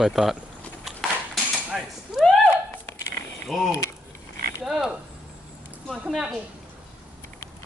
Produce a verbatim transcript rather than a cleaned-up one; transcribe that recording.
I thought. Nice. Woo! Go. Go. Come on, come at me.